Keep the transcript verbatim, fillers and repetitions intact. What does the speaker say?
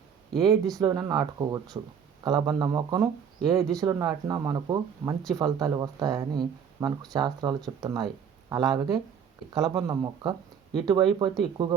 ఏ దిశలోనైనా నాటుకోవచ్చు. కలబంద మొక్కను ఏ దిశలో నాటినా మనకు మంచి ఫలితాలు వస్తాయని మనకు శాస్త్రాలు చెప్తున్నాయి. అలాగే కలబంద మొక్క ఎటువైపు అయితే ఎక్కువగా.